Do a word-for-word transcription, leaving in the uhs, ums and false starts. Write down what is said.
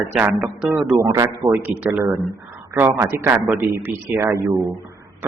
จารย์ ดร ดวงรัตน์ โกยกิจเจริญ รองอธิการบดี พี เค อาร์ ยู